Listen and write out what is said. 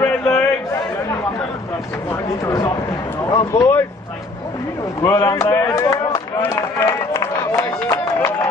Red legs. Come on, boys. Well done, lads.